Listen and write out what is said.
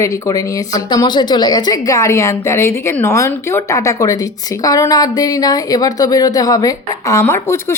Ready করে নিয়েছি। মশাই চলে গেছে গাড়ি আনতে, আর এইদিকে নয়নকেও টাটা করে দিচ্ছি, কারণ আর দেরি না, এবার তো বেরোতে হবে। আর আমার পুচকু।